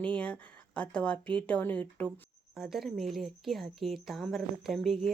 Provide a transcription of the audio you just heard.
ಅಥವಾ ಪೀಠವನ್ನು ಇಟ್ಟು ಅದರ ಮೇಲೆ ಅಕ್ಕಿ ಹಾಕಿ ತಾಮ್ರದ ತಂಬಿಗೆ.